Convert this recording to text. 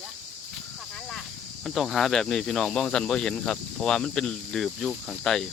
มันต้องหาแบบนี้พี่น้องบ้องสันบ่เห็นครับ เพราะว่ามันเป็นหลืบอยู่ข้างใต้